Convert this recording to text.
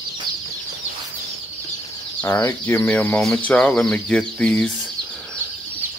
All right, give me a moment, y'all. Let me get these.